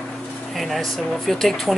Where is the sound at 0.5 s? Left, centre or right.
Centre.